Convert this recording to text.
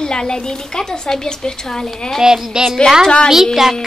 La delicata sabbia speciale per della vita.